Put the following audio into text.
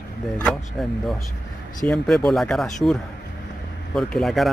De dos en dos. Siempre por la cara sur, porque la cara